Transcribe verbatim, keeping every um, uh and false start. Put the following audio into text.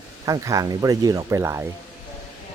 ทางข้างนี่บ่ได้ยื่นออกไปหลาย